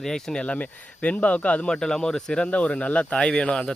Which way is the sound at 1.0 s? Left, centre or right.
Left.